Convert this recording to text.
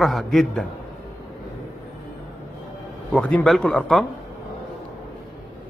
جدا. واخدين بالكم الأرقام؟